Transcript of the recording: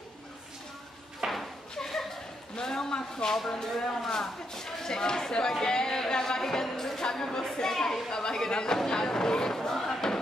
Não é uma cobra, não é uma Gente, a barriga não cabe em você, a barriga dele não cabe.